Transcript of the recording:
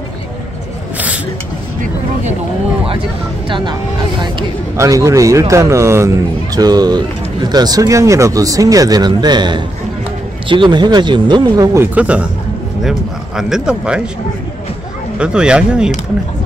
근데 그러기 너무 아직 덥잖아. 약간 이렇게. 아니 그래, 일단은 일단 석양이라도 생겨야 되는데 지금 해가 지금 넘어가고 있거든. 근데 안 된다고 봐야지. 그래도 야경이 이쁘네.